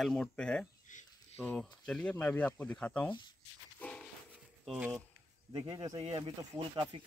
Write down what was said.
Mode पे है। तो चलिए मैं अभी आपको दिखाता हूँ। तो देखिए जैसे ये अभी तो फूल काफ़ी